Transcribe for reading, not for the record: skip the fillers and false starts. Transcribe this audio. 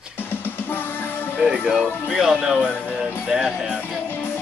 There you go. We all know what it is. That happened.